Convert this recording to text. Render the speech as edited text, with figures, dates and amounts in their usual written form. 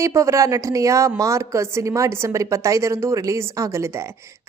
ಅವರ ನಟನೆಯ mark cinema December 25ರಂದು release ಆಗಲಿದೆ.